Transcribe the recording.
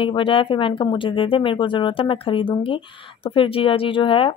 के बजाय फिर मैंने कहा मुझे दे दे, मेरे को ज़रूरत है, मैं ख़रीदूँगी। तो फिर जीजा जी जो है।